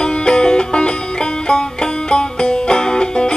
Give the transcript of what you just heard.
(no speech)